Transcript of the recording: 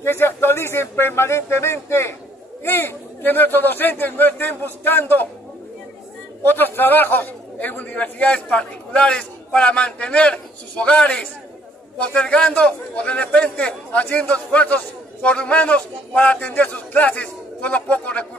Que se actualicen permanentemente y que nuestros docentes no estén buscando otros trabajos en universidades particulares para mantener sus hogares, postergando o de repente haciendo esfuerzos sobrehumanos para atender sus clases con los pocos recursos.